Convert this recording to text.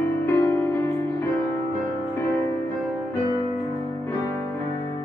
(no speech)